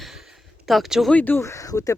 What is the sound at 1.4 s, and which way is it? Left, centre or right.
Speech, left.